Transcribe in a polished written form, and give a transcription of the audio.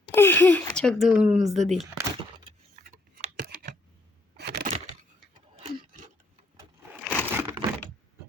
Çok da umurumuzda değil.